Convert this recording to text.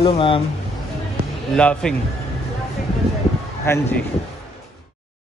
Hello ma'am, laughing. हाँ जी।